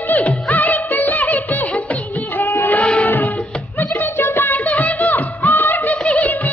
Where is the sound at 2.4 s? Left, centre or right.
Left.